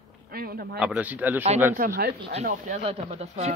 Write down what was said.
Eine unterm Hals. Aber das sieht alles schon ganz. Eine unterm Hals und eine auf der Seite, aber das war.